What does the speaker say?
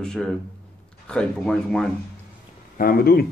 Dus geen probleem voor mij. Gaan we doen.